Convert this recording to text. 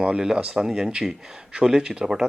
गमावलेल्या असरानी यांची शोले चित्रपटात.